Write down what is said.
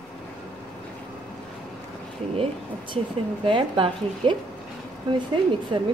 तो ये अच्छे से हो गया। बाकी के हम इसे मिक्सर में।